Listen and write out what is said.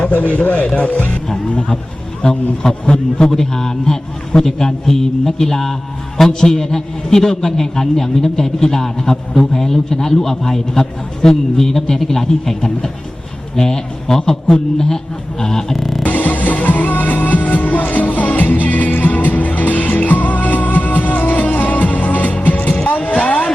ทวีด้วยนะครับ ขันนะครับ ต้องขอบคุณผู้บริหารนะฮะผู้จัดการทีมนักกีฬากองเชียร์นะฮะที่ร่วมกันแข่งขันอย่างมีน้ำใจนักกีฬานะครับดูแพ้รู้ชนะรู้อภัยนะครับ ซึ่งมีน้ำใจนักกีฬาที่แข่งขันกัน และขอขอบคุณนะฮะ สาม